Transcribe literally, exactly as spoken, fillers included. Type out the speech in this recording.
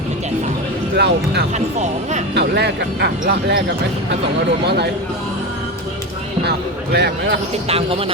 ไปแจกสาว เราอ้าว พันสองอ่ะ อ้าวแลกกันอ่ะแลกกันไหมพันสองเราโดนเพราะอะไร อ้าวแลกไหมล่ะ ติดตามเขามา